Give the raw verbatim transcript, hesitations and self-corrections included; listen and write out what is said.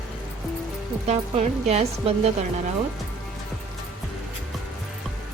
आता आपण गॅस बंद करणार आहोत.